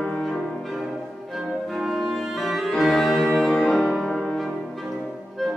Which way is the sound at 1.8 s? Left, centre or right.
Centre.